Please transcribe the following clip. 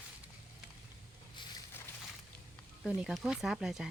ตัวนี้ก็พอสับแล้วจ้ะ